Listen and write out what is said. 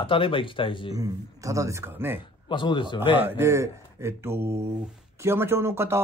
当たれば行きたいし。うん、ただですからね。まあそうですよね。はい。で、木山町の方。